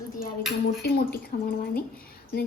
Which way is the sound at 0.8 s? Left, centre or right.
Left.